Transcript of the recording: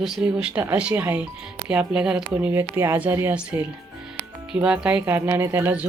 दुसरी गोष्ट अशी आहे की आपल्या घरात कोणी व्यक्ती आजारी असेल किंवा काही कारणाने त्याला.